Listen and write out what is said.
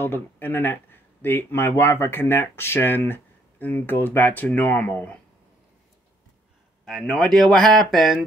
The internet, my Wi-Fi connection goes back to normal. I have no idea what happened.